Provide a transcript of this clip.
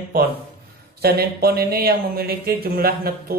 Pond. Shining Pond ini yang memiliki jumlah neptu.